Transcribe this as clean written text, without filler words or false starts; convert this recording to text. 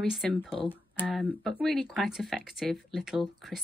Very simple, but really quite effective little Christmas.